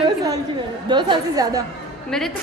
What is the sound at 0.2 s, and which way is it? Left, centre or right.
A woman's voice, centre.